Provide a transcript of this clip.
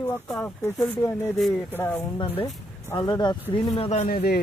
ఒక్క ఫెసిలిటీ అనేది ఇక్కడ ఉందండి. ఆల్రెడీ ఆ స్క్రీన్ మీద అనేది.